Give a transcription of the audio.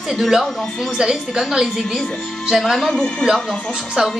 C'est de l'orgue en fond, vous savez, c'est comme dans les églises. J'aime vraiment beaucoup l'orgue en fond, je trouve ça original.